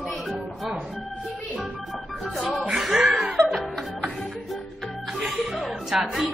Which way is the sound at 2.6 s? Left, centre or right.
Centre.